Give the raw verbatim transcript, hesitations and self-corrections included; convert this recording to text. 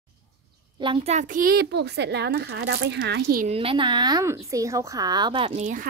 หลังจากที่ปลูกเสร็จแล้วนะคะ เราไปหาหินแม่น้ำสีขาวๆแบบนี้ค่ะ